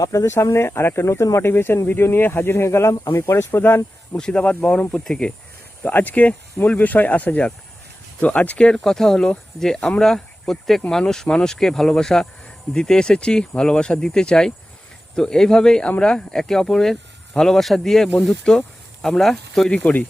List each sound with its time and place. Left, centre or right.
0.3 s speech: left
1.5 s speech: left
2.6 s speech: left
3.3 s speech: left
4.2 s speech: left
5.9 s speech: left
8.8 s speech: centre
19.7 s speech: left